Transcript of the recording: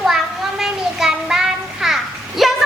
วงว่าไม่มีการบ้านค่ะ ยัง